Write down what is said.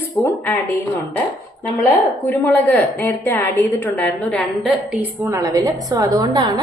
Spoon add ചെയ്യുന്നുണ്ട്. നമ്മൾ കുരുമുളക് നേരത്തെ ആഡ് ചെയ്തിട്ടുണ്ടായിരുന്നു 2 ടീസ്പൂൺ അളവിൽ. സോ അതുകൊണ്ടാണ്.